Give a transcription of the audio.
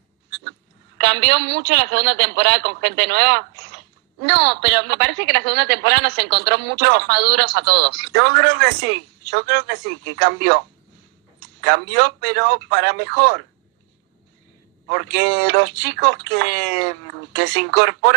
¿Cambió mucho la segunda temporada con gente nueva? No, pero me parece que la segunda temporada nos encontró mucho más maduros a todos. Yo creo que sí, que cambió. Cambió, pero para mejor. Porque los chicos que se incorporan